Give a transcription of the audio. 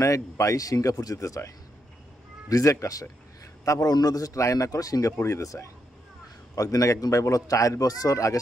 অনেক ভাই সিঙ্গাপুর যেতে চায়, রিজেক্ট আসে, তারপর অন্য দেশে ট্রাই না করে সিঙ্গাপুর যেতে চায়। কয়েকদিন আগে একজন ভাই বললো 4 বছর আগে।